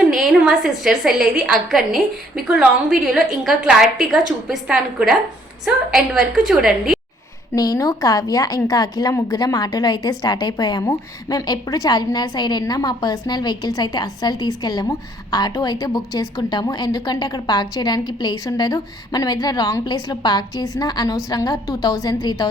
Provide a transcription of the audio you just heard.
నేను మా సిస్టర్స్ వెళ్ళేది అక్కడనే. మీకు లాంగ్ వీడియోలో ఇంకా క్లారిటీగా చూపిస్తాను కూడా. సో ఎండ్ వరకు చూడండి. నేను, కావ్య ఇంకా అఖిల ముగ్గురం ఆటోలో అయితే స్టార్ట్ అయిపోయాము. మేము ఎప్పుడు చార్మినార్ సైడ్ వెళ్ళినా మా పర్సనల్ వెహికల్స్ అయితే అస్సలు తీసుకెళ్ళము, ఆటో అయితే బుక్ చేసుకుంటాము. ఎందుకంటే అక్కడ పార్క్ చేయడానికి ప్లేస్ ఉండదు. మనం ఏదైనా రాంగ్ ప్లేస్లో పార్క్ చేసినా అనవసరంగా 2000 3000.